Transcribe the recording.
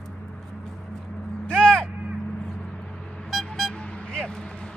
Дай! Нет!